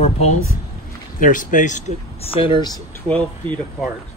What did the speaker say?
Poles. They're spaced at centers 12 feet apart.